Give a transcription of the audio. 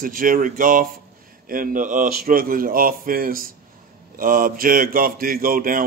To Jared Goff and the struggling offense. Jared Goff did go down.